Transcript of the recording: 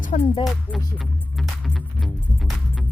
1150.